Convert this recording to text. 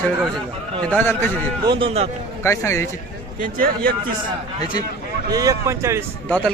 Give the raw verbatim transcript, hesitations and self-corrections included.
शेळगावचे का? हे दादाला कशी ते? दोन दोन दात. काय सांगा याची? त्यांचे एकतीस. ह्याची? हे एक पंचेचाळीस. दाताला.